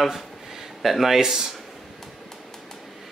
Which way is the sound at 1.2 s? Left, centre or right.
Right.